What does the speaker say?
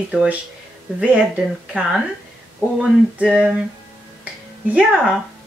Werden kann. Und ja.